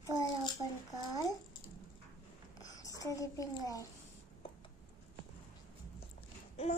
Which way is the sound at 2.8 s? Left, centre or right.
Centre.